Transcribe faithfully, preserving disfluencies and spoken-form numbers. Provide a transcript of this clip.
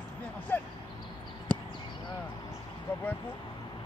Viens, enchaîne. Bien. Tu vas boire un coup.